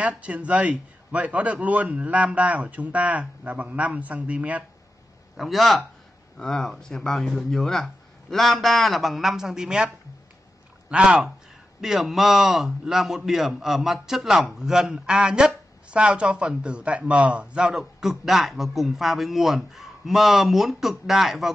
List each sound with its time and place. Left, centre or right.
0.0 s a man's voice: centre
5.4 s a man's voice: centre
10.9 s a man's voice: centre